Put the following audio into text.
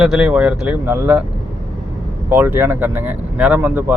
நீளத்துலேயும் உயரத்துலேயும் நல்ல குவாலிட்டியான கன்றுங்க. நிறம் வந்து.